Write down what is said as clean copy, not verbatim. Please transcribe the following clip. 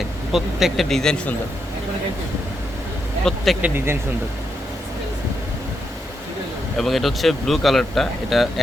প্রত্যেকটা ডিজাইন সুন্দর, প্রত্যেকটা ডিজাইন সুন্দর। এবং এটা হচ্ছে ব্লু কালারটা, এটা।